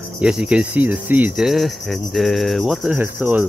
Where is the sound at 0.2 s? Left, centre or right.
Centre.